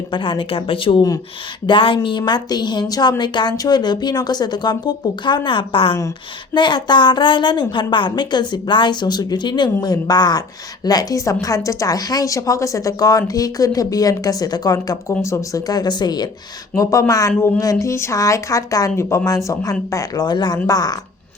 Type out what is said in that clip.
ประธานในการประชุม ได้มีมติเห็นชอบในการช่วยเหลือพี่น้องเกษตรกรผู้ปลูกข้าวนาปัง ในอัตราไร่ละ 1,000 บาทไม่เกิน 10 ไร่สูงสุดอยู่ที่ 10,000 บาท และที่สำคัญจะจ่ายให้เฉพาะเกษตรกรที่ขึ้นทะเบียนเกษตรกรกับกรมส่งเสริมการเกษตร งบประมาณวงเงินที่ใช้คาดการณ์อยู่ประมาณ 2,800 ล้านบาท